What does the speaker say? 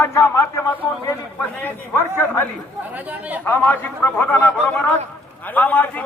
च्या माध्यमातून गेली 35 वर्ष झाली सामाजिक प्रबोधनाबरोबरच सामाजिक.